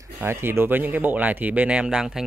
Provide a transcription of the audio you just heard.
Đấy, thì đối với những cái bộ này thì bên em đang thanh.